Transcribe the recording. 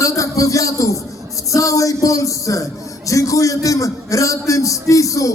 Radach powiatów w całej Polsce. Dziękuję tym radnym z PiSu.